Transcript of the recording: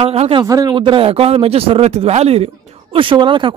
Halkan fariin ugu diraya kooxda Manchester United. Waxaa la yidhi usha walaalka.